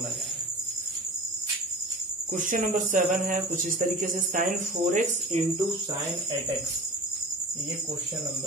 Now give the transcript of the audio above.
Question number 7 है कुछ इस तरीके से, sin 4x into sin 8x, ये क्वेश्चन नंबर।